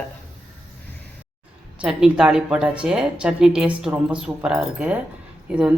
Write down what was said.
சட்னிக்கு தாளி போட்டாச்சு. சட்னி டேஸ்ட் ரொம்ப சூப்பராக இருக்குது. இது வந்து.